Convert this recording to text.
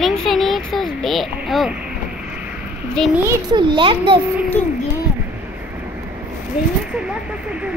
Zenitsu's bit. Oh. Zenitsu left the freaking game. Zenitsu left the freaking